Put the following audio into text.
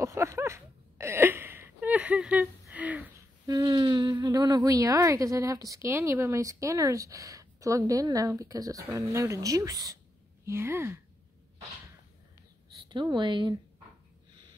I don't know who you are because I'd have to scan you, but my scanner's plugged in now because it's running out of juice. Yeah. Still wagging.